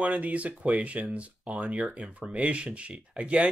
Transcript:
One of these equations on your information sheet. Again,